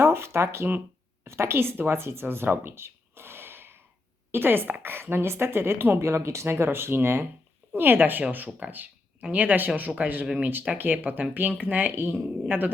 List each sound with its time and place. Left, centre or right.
0.0 s a woman's voice: right